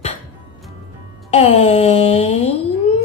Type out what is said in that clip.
P, A.